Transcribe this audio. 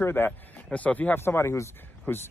That. And so if you have somebody who's